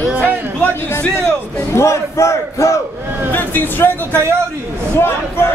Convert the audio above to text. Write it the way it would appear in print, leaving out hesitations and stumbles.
10 bludgeon seals. 1 fur coat. 15 strangled coyotes. 1 fur.